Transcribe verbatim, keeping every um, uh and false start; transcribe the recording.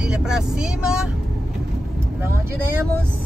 Trilha pra cima, pra onde iremos?